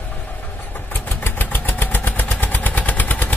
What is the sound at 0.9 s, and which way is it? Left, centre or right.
Vehicle, left.